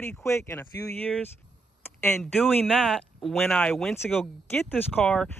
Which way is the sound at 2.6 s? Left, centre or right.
Centre.